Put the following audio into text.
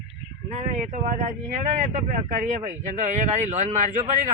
ના ના, એ તો વાત સાચી છે ને, એ તો કરીએ પૈસા તો એ ગાડી લોન મારજો પડી.